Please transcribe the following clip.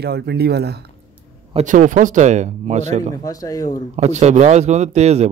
रावलपिंडी वाला। अच्छा, वो फर्स्ट आया है माशाल्लाह। फर्स्ट आए और अच्छा, इबरार इसका मतलब तेज़ है।